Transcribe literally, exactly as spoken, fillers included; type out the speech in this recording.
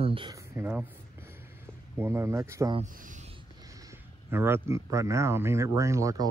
You know, we'll know next time. And right, right now, I mean, it rained like all